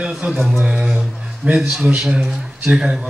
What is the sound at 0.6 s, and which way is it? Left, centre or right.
A man's voice, centre.